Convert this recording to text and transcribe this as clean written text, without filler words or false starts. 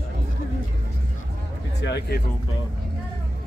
Spezialkäferumbau.